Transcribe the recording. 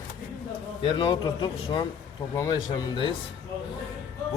Yerine oturttuk. Şu an toplama işlemindeyiz.